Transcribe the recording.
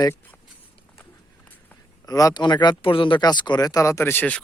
অনেক রাত পর্যন্ত কাজ করে, তাড়াতাড়ি শেষ।